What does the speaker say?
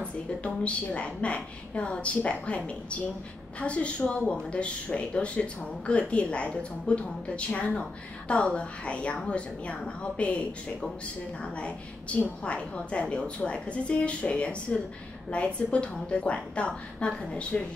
子一个东西来卖，要700块美金。他是说我们的水都是从各地来的，从不同的 channel 到了海洋或者怎么样，然后被水公司拿来净化以后再流出来。可是这些水源是来自不同的管道，那可能是。